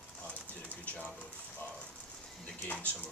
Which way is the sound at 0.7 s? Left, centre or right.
Left.